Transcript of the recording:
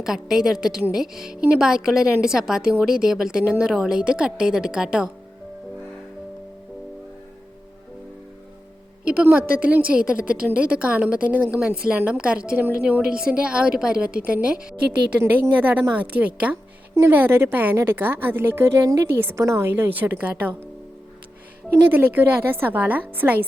Cut ചെയ്തെടുത്തിട്ടുണ്ട്. ഇനി ബാക്കിയുള്ള 2 ചപ്പാത്തിയും കൂടി ഇതേപോലെ തന്നെ ഒന്ന് റോൾ ചെയ്ത് കട്ട് ചെയ്തെടുക്കാം കേട്ടോ. ഇപ്പം മൊത്തത്തിലും ചെയ്തെടുത്തിട്ടുണ്ട്. ഇത് കാണുമ്പോൾ തന്നെ നിങ്ങൾക്ക് മനസ്സിലാണ്ടാവും കറക്റ്റ് നമ്മൾ നൂഡിൽസിന്റെ ആ ഒരു പരുവത്തിൽ തന്നെ കിട്ടിയിട്ടുണ്ട്. ഇനി അതവിടെ മാറ്റി വെക്കാം. ഇനി വേറൊരു പാൻ എടുക്കുക. അതിലേക്ക് ഒരു 2 ടീസ്പൂൺ ഓയിൽ ഒഴിച്ചെടുക്കുക കേട്ടോ. ഇനി ഇതിലേക്ക് ഒരു അര സവാള സ്ലൈസ്